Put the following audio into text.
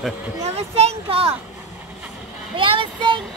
We have a sinker. We have a sinker.